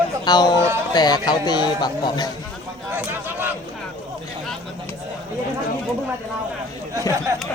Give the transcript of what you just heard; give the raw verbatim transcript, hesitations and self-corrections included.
เอาแต่เขาตีบักปอบ ผมเพิ่งมาจากเรา